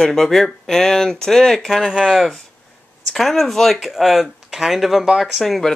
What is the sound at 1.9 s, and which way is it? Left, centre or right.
Speech, centre.